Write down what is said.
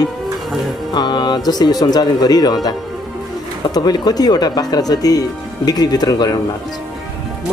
जस्तै यो सञ्चालन गरिरहँदा तपाईँले कतिवटा बाख्रा जति बिक्री वितरण गरिरहनु भएको छ?